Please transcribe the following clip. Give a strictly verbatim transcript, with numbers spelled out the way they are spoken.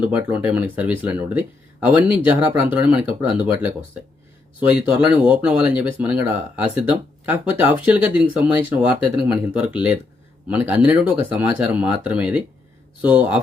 అందుబాటులో ఉంటాయి మనకి సర్వీసులు అనేటువంటిది. అవన్నీ జహ్రా ప్రాంతంలోనే మనకి అప్పుడు అందుబాటులోకి వస్తాయి. సో ఇది త్వరలోనే ఓపెన్ అవ్వాలని చెప్పేసి మనం కూడా ఆశిద్దాం. కాకపోతే అఫీషియల్గా దీనికి సంబంధించిన వార్త అయితే మనకి ఇంతవరకు లేదు. మనకు అందినటువంటి ఒక సమాచారం మాత్రమే ఇది. సో.